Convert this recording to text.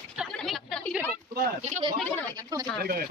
Super. Very good.